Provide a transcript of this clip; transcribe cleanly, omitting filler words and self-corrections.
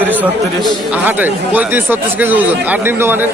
36। হাটে 35-36 কেজি ওজন। আর নিম্নমানের?